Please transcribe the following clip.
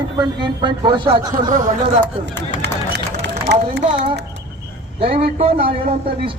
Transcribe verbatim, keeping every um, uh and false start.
Ointment ಗಿಂಟ್ಮೆಂಟ್ ಬಹುಶಃ ಹಚ್ಕೊಂಡ್ರೆ ಒಳ್ಳೇದಾಗ್ತದೆ. ಆದ್ರಿಂದ ದಯವಿಟ್ಟು ನಾನು ಹೇಳುವಂಥದ್ದು ಇಷ್ಟು.